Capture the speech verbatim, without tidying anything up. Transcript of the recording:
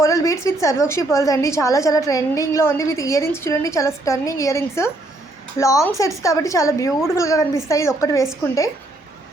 Coral beads with Swarovski pearls అండి. చాలా చాలా ట్రెండింగ్లో ఉంది. With ear rings చూడండి, చాలా stunning ear rings. Long sets కాబట్టి చాలా బ్యూటిఫుల్గా కనిపిస్తాయి ఇది ఒక్కటి వేసుకుంటే.